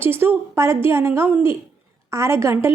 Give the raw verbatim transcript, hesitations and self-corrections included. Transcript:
ఆలోచిస్తూ పరధ్యానంగా ఉంది. అరగంటలో.